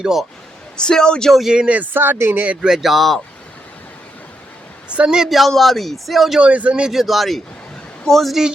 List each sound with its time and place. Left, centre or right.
0.0 s a man's voice: centre
0.8 s speech: centre
1.3 s a man's voice: centre
1.5 s speech: right
2.6 s a man's voice: centre
5.0 s a man's voice: centre
5.3 s a man's voice: centre
6.4 s a man's voice: right
6.9 s a man's voice: centre
8.3 s a man's voice: centre